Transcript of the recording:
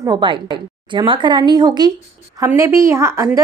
Mobile जमा करानी होगी। हमने भी यहाँ अंदर।